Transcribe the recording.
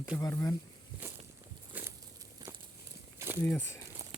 পারবেন। ঠিক আছে।